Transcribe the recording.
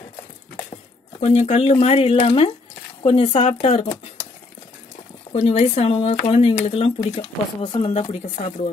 கொஞ்சம் கல் மாதிரி இல்லாமல் கொஞ்சம் சாஃப்டாக இருக்கும். கொஞ்சம் வயசானவங்க குழந்தைங்களுக்கெல்லாம் பிடிக்கும். பொச பொசன்னு இருந்தால் பிடிக்கும், சாப்பிடுவாங்க.